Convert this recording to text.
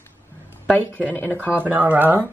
Bacon in a carbonara.